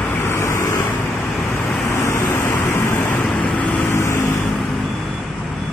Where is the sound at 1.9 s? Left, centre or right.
Left.